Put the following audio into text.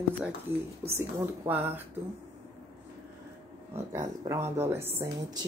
Temos aqui o segundo quarto, uma casa para um adolescente.